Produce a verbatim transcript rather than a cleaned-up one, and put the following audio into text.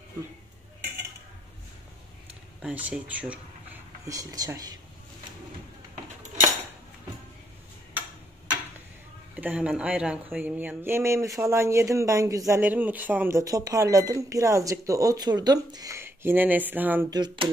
Ben şey içiyorum. Yeşil çay. Bir de hemen ayran koyayım yanına. Yemeğimi falan yedim ben güzellerim, mutfağımda toparladım. Birazcık da oturdum. Yine Neslihan dürttü.